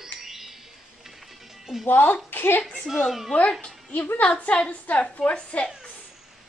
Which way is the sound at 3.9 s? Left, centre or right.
Left.